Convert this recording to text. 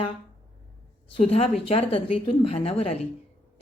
सुधा विचारतंद्रीतून भानावर आली.